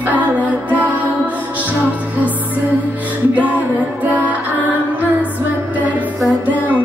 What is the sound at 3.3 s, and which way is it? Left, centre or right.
Music, right.